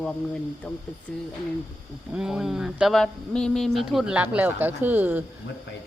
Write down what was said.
วมเงินต้องไปซื้ออันนี้อุปกรณ์มา แต่ว่ามีทุนหลักแล้วก็คือ หมดไป